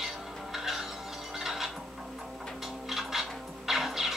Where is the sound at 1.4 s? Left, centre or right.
Centre.